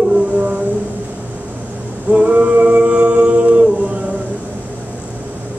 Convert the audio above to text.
On, hold on.